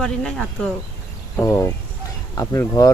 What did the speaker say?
বাড়ি নাই আর তো। ও, আপনার ঘর।